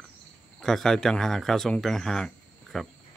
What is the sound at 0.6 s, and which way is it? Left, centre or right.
Speech, centre.